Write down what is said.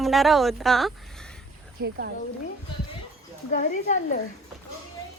थांबणार आहोत. हा. हे का घरी चाललोय.